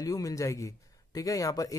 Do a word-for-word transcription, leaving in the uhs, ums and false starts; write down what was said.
मिल जाएगी, ठीक है। यहाँ पर।